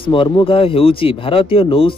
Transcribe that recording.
ମର୍ମୁଗାଓ ହେଉଛି ଭାରତୀୟ ନୌ।